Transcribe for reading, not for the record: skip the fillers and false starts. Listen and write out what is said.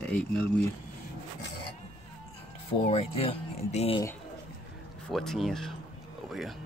The 8 millimeter, 4 right there, and then 4 10s over here.